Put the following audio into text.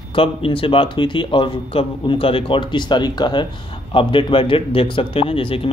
कब इनसे बात हुई थी और कब उनका रिकॉर्ड किस तारीख का है, आप date by date देख सकते हैं। जैसे कि मैं।